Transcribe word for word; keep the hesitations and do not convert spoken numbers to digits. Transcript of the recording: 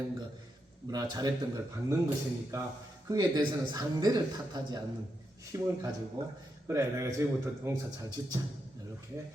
거, 문화 잘했던 걸 받는 것이니까 그에 대해서는 상대를 탓하지 않는 힘을 가지고 그래, 내가 지금부터 농사 잘 짓자, 이렇게.